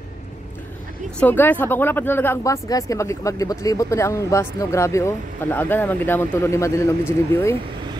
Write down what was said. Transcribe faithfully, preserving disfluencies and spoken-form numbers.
So guys, habang wala pa talaga ang bus guys, kay mag maglibot-libot pa ni ang bus no, grabe oh. Kalaagan naman gidamon tulo ni Madeline ug ni Genevieve oy.